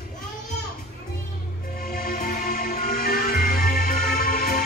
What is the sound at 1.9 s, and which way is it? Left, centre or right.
Music, left.